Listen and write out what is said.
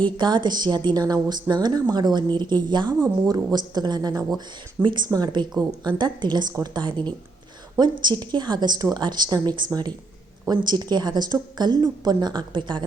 ಏಕಾದಶಿಯ ದಿನ ನಾವು ಸ್ನಾನ ಮಾಡುವ ನೀರಿಗೆ ಯಾವ ಮೂರು ವಸ್ತುಗಳನ್ನು ನಾವು ಮಿಕ್ಸ್ ಮಾಡಬೇಕು ಅಂತ ತಿಳಿಸ್ಕೊಡ್ತಾ ಇದ್ದೀನಿ. ಒಂದು ಚಿಟಿಕೆ ಆಗಷ್ಟು ಅರಿಶಿನ ಮಿಕ್ಸ್ ಮಾಡಿ, ಒಂದು ಚಿಟಿಕೆ ಆಗಷ್ಟು ಕಲ್ಲುಪ್ಪನ್ನು ಹಾಕಬೇಕಾಗತ್ತೆ.